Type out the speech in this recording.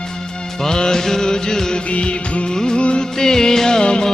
পারো যদি ভুলতে।